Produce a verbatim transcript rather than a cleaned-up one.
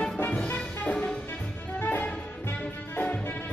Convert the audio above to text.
(no speech)